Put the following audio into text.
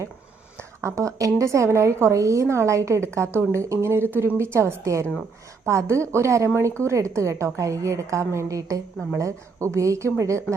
അപ്പോൾ എന്റെ സേവനാഴി കുറേ നാളായിട്ട് എടുക്കാത്തതുകൊണ്ട് ഇങ്ങനെ ഒരു തുരുമ്പിച്ച അവസ്ഥയായിരുന്നു. അപ്പോൾ അത് ഒരു അരമണിക്കൂർ എടുത്ത് കേട്ടോ കഴുകിയെടുക്കാൻ വേണ്ടിയിട്ട്. നമ്മൾ ഉപയോഗിക്കുമ്പോൾ.